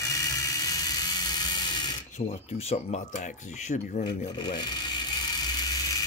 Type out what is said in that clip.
So we'll have to do something about that because he should be running the other way.